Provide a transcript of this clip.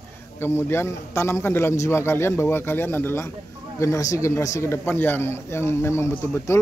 Kemudian tanamkan dalam jiwa kalian bahwa kalian adalah generasi-generasi ke depan yang memang betul-betul.